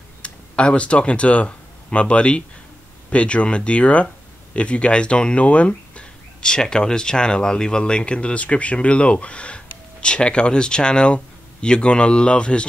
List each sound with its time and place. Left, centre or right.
0.2 s speech: left